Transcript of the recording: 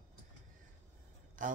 I'll